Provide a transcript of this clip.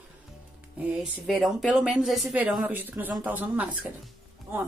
Esse verão, pelo menos esse verão, eu acredito que nós vamos estar usando máscara. Ó,